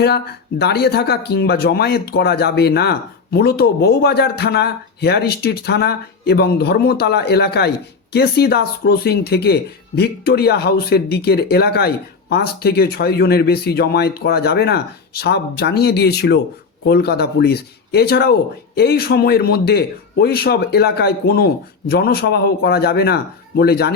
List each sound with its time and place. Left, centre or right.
0.0 s speech: left